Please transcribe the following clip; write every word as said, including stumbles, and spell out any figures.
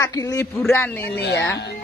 Lagi liburan ini ya.